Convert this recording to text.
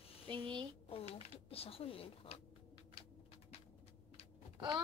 Thingy. Oh, is hwn yn hot?